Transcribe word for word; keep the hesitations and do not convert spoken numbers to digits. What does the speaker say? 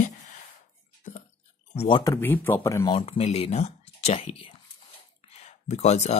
Water भी proper amount में लेना चाहिए, because.